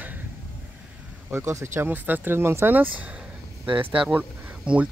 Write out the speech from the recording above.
Hoy cosechamos estas tres manzanas de este árbol.